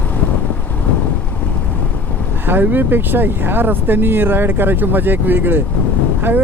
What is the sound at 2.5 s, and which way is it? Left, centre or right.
Speech, right.